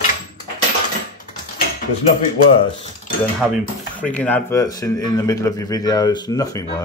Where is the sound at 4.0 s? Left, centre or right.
Centre.